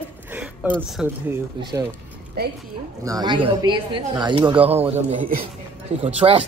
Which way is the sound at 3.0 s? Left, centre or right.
Centre.